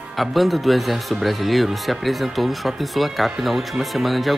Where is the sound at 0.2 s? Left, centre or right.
Centre.